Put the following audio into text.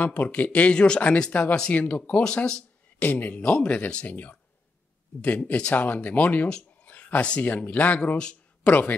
Porque ellos han estado haciendo cosas en el nombre del Señor. Echaban demonios, hacían milagros, profetizaban.